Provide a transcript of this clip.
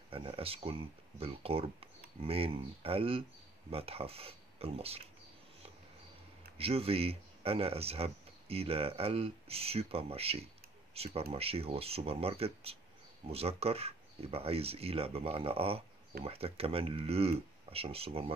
أنا أسكن بالقرب من المتحف المصري. Je vais، أنا أذهب إلى ال supermarché. Supermarché هو السوبر ماركت، مذكر، يبقى عايز إلى بمعنى à، ومحتاج كمان le عشان السوبر ماركت.